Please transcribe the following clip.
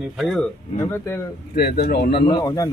Phaio. Emne te onnanno.